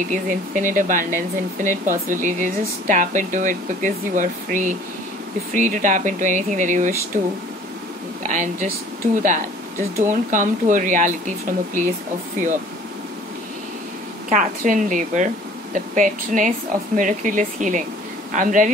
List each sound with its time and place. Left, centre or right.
0.1 s speech: right
14.3 s speech: right